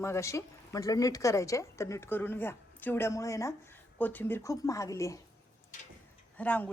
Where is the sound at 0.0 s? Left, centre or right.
Centre.